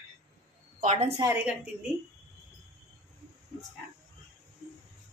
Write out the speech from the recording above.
Cotton sari కట్టింది.